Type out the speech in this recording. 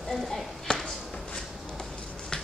An egg.